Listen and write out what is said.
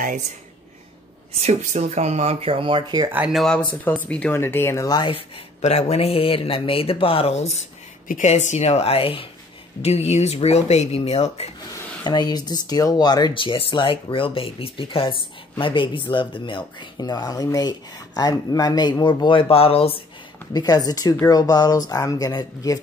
Guys, Super Silicone Mom Carol Mark here. I know I was supposed to be doing a day in the life, but I went ahead and I made the bottles because, you know, I do use real baby milk and I use distilled water just like real babies because my babies love the milk. You know, I made more boy bottles because the two girl bottles I'm going to give.